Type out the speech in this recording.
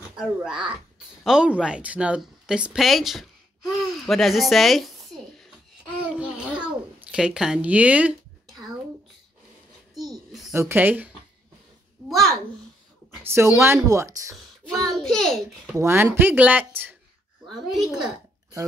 A rat. All right. Now this page, what does it say? And count. Okay, can you count these? Okay. One. So one what? One pig. One piglet. One piglet.